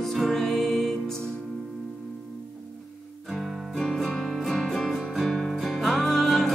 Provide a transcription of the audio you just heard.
Great.